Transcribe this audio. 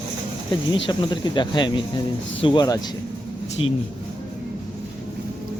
একটা জিনিস আপনাদেরকে দেখাই আমি, এখানে সুগার আছে, চিনি।